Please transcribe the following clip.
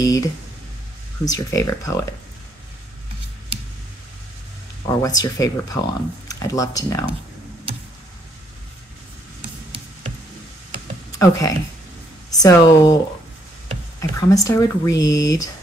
Who's your favorite poet? Or what's your favorite poem? I'd love to know. Okay, so I promised I would read.